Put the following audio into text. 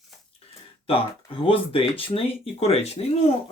Так, гвоздичний і коричний. Ну,